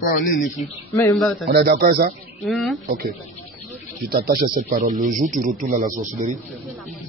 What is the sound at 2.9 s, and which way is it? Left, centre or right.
Speech, right.